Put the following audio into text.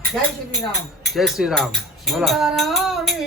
जय श्रीराम. जय श्रीराम, बोला. सीताराम.